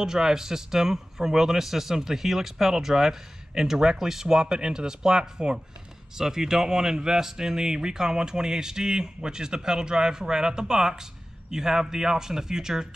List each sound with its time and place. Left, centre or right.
0.0 s speech: centre